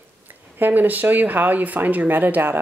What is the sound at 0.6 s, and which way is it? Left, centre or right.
Speech, right.